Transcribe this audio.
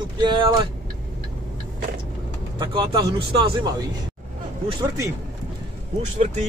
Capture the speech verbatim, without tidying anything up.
Stupně, ale taková ta hnusná zima, víš? Půl čtvrtý. Půl čtvrtý.